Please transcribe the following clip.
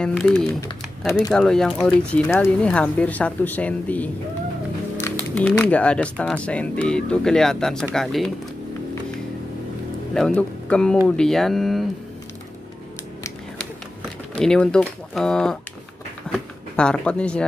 Tapi kalau yang original ini hampir 1 cm. Ini nggak ada setengah senti, itu kelihatan sekali. Nah, untuk kemudian ini untuk barcode ini sini.